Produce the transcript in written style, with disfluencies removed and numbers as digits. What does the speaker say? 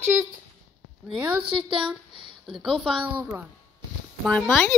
It, now sit down, let's go final run. My mind.